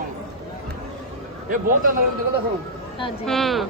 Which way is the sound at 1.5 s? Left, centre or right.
Right.